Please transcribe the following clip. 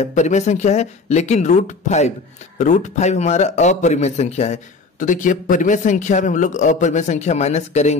परिमेय संख्या है, लेकिन √5 हमारा अपरिमेय संख्या है। तो देखिए परिमेय संख्या में हम लोग अपरिमेय संख्या माइनस करेंगे।